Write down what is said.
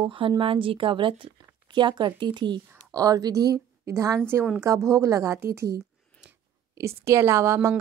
हनुमान जी का व्रत किया करती थी और विधि विधान से उनका भोग लगाती थी। इसके अलावा।